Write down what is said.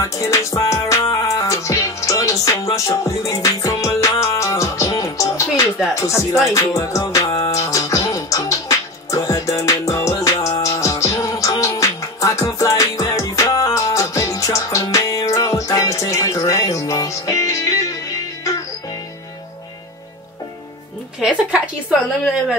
Killers fire up. Burners from Russia, Louis V from Milan. What food is that? Pussy like a work of art. Wetter than the Noah's Ark. I can fly you very far. Bentley truck on the main road, diamonds taste like a rainbow. Okay, it's a catchy song. Let me know if